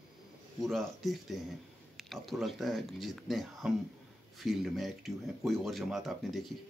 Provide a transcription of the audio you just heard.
पूरा देखते हैं, आपको लगता है जितने हम फील्ड में एक्टिव हैं, कोई और जमात आपने देखी?